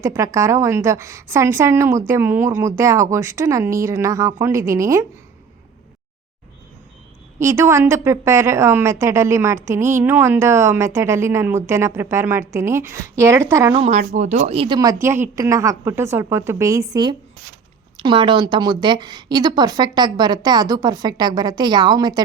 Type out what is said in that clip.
ಪ್ರಕಾರ ಒಂದು ಸಣ್ಣ ಸಣ್ಣ ಮುದ್ದೆ, 3 ಮುದ್ದೆ ಆಗುವಷ್ಟು ನಾನು ನೀರನ್ನು ಹಾಕ್ಕೊಂಡಿದ್ದೀನಿ. ಇದು ಒಂದು ಪ್ರಿಪೇರ್ ಮೆಥಡಲ್ಲಿ ಮಾಡ್ತೀನಿ. ಇನ್ನೂ ಒಂದು ಮೆಥಡಲ್ಲಿ ನಾನು ಮುದ್ದೆನ ಪ್ರಿಪೇರ್ ಮಾಡ್ತೀನಿ. ಎರಡು ಥರನೂ ಮಾಡ್ಬೋದು. ಇದು ಮಧ್ಯ ಹಿಟ್ಟನ್ನು ಹಾಕ್ಬಿಟ್ಟು ಸ್ವಲ್ಪ ಹೊತ್ತು ಬೇಯಿಸಿ ಮಾಡೋವಂಥ ಮುದ್ದೆ. ಇದು ಪರ್ಫೆಕ್ಟಾಗಿ ಬರುತ್ತೆ, ಅದು ಪರ್ಫೆಕ್ಟಾಗಿ ಬರುತ್ತೆ. ಯಾವ ಮೆಥಡ್.